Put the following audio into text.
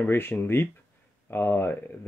Generation Leap.